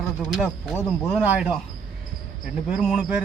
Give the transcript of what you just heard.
வர்றதுக்குள்ளே போதும் போதும்னு ஆகிடும். 2 பேர் 3 பேர்.